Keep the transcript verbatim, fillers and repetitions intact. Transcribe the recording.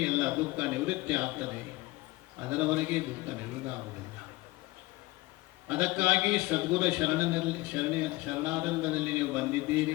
ಎಲ್ಲ ದುಃಖ ನಿವೃತ್ತಿ ಆಗ್ತದೆ, ಅದರವರೆಗೆ ದುಃಖ ನಿವೃತ್ತಾಗುವುದಿಲ್ಲ. ಅದಕ್ಕಾಗಿ ಸದ್ಗುರು ಶರಣನಲ್ಲಿ ಶರಣ ಶರಣಾನಂದದಲ್ಲಿ ನೀವು ಬಂದಿದ್ದೀರಿ.